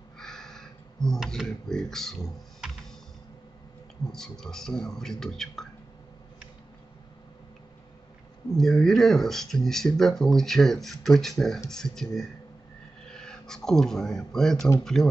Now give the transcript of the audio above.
На G по X. Вот сюда ставим в рядочек. Я уверяю вас, что не всегда получается точно с этими с курвами, поэтому плевать.